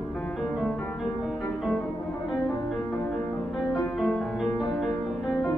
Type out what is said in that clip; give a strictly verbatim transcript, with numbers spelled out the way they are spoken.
(no speech)